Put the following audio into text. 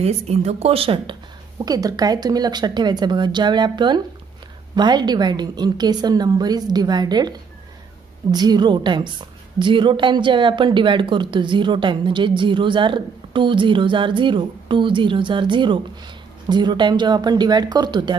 In the quotient. Okay, तर काय तुम्ही लक्षात ठेवायचं बघा, ज्यावेळी आपण while dividing, in case a number is divided zero times, zero times ज्यावेळी आपण डिवाइड करतो, झिरो टाइम म्हणजे zeros are two zeros are zero, two zeros are zero, zero time जेव्हा आपण डिवाइड करतो त्या.